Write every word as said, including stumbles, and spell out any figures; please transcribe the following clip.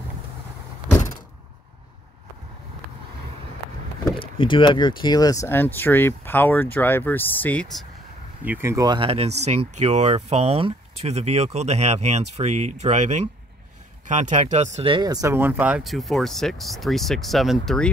You do have your keyless entry power driver's seat. You can go ahead and sync your phone to the vehicle to have hands-free driving. Contact us today at seven one five, two four six, three six seven three.